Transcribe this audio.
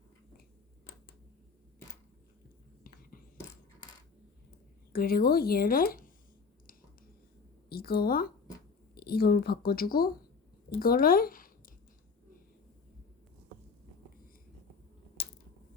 그리고 얘를 이거와 이걸 바꿔주고 이거를.